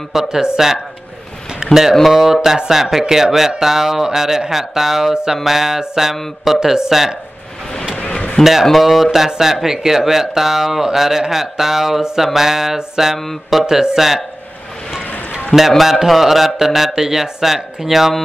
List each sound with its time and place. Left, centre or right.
0.1 s speech: centre
8.0 s a sound: left
8.7 s speech: centre
15.8 s speech: centre